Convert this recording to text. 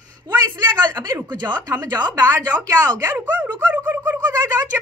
वो इसलिए अबे रुक जाओ, थम जाओ, बैठ जाओ, क्या हो गया, रुको रुको रुको रुको रुको, जाओ।